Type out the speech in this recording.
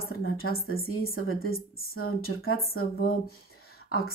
În această zi să vedeți, să încercați să vă